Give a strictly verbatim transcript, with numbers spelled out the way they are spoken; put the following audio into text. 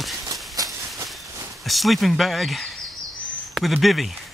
A sleeping bag with a bivvy.